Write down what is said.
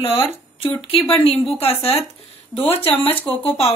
Floor, चुटकी भर नींबू का सत, 2 चम्मच कोको पाउडर।